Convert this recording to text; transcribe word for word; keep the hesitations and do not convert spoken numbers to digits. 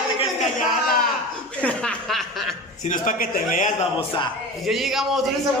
Te quedes callada. Si no es para que te veas, babosa. Ya llegamos, ¿dónde estamos?